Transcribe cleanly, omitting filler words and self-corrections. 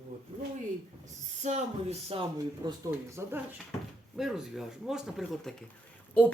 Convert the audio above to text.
От. Ну і з самої-самої простої задачі ми розв'яжемо. Ось, наприклад, таке.